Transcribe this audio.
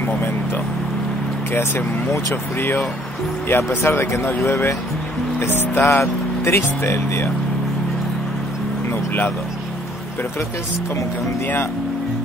Momento que hace mucho frío y a pesar de que no llueve, está triste el día, nublado. Pero creo que es como que un día.